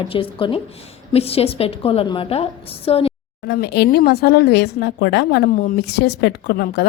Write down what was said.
చేసుకొని మిక్స్ చేసి పెట్టుకోవాలన్నమాట. సో మనం ఎన్ని మసాలాలు వేసినా కూడా మనము మిక్స్ చేసి పెట్టుకున్నాం కదా.